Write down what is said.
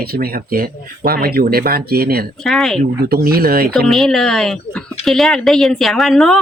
ใช่ไหมครับเจ๊ว่ามาอยู่ในบ้านเจ๊เนี่ย ใช่ อยู่ตรงนี้เลย ตรงนี้เลย ทีแรกได้ยินเสียงว่าโน